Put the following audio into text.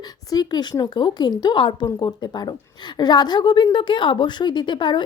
শ্রীকৃষ্ণকেও কিন্তু অর্পণ করতে পারো। রাধা গোবিন্দকে অবশ্যই দিতে পারো।